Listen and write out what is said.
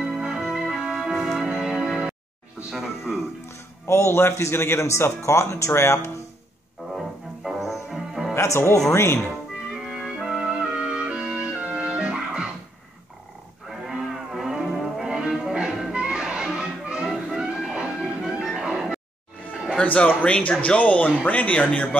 The scent of food. Old Lefty's going to get himself caught in a trap. That's a Wolverine. Turns out Ranger Joel and Brandy are nearby.